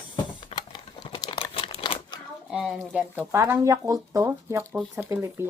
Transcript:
And ganito. Parang Yakult to. Yakult sa Pilipinas.